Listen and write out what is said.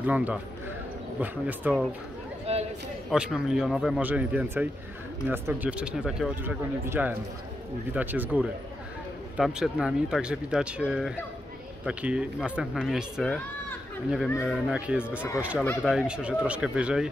Wygląda, bo jest to 8-milionowe, może i więcej miasto, gdzie wcześniej takiego dużego nie widziałem i widać je z góry. Tam przed nami także widać takie następne miejsce. Nie wiem, na jakiej jest wysokości, ale wydaje mi się, że troszkę wyżej.